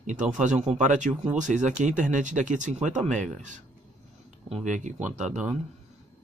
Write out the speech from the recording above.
Então, vou fazer um comparativo com vocês. Aqui a internet daqui é de 50 megas. Vamos ver aqui quanto tá dando.